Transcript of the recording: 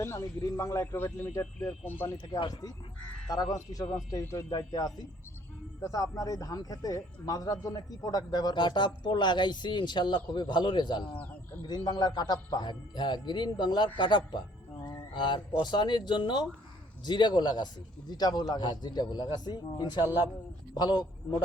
আমি green Bangla Agrovet লিমিটেডের company থেকে আসছি, তারাগঞ্জ কিশোরগঞ্জ টেরিটরির দায়িত্বে আছি। তাছাড়া আপনার এই ধান খেতে মাজরার জন্য কি প্রোডাক্ট ব্যবহার করছেন? কাটাপ্পো লাগাইছি, ইনশাল্লাহ খুবই ভালো রেজাল্ট। গ্রিন বাংলার কাটাপ্পা। হ্যাঁ, গ্রিন বাংলার কাটাপ্পা। আর পচানির জন্য জিরা গো লাগাছি। জিটাবো লাগাই। হ্যাঁ, জিরা গো লাগাছি, ইনশাল্লাহ ভালো মোটা।